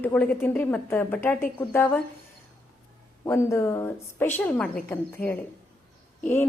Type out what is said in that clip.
ಇಟ್ಕೊಳಕತ್ತೀನಿ ರೀ. ಮತ್ತು ಬಟಾಟೆ ಕುದ್ದಾವ, ಒಂದು ಸ್ಪೆಷಲ್ ಮಾಡ್ಬೇಕಂತ ಹೇಳಿ. ಏನು.